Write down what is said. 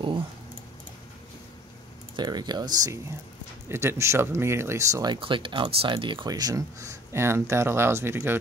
There we go. Let's see. It didn't show up immediately, so I clicked outside the equation, and that allows me to go